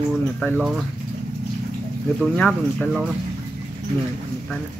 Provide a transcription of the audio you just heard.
Niam tais laus, nkawd tus nyab tus niam tais laus na, niam tais.